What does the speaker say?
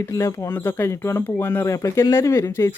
പോണതൊക്കെ കഴിഞ്ഞിട്ട് വേണം പോകാൻ അറിയാം. അപ്പോഴേക്കും എല്ലാവരും വരും. ചേച്ചി.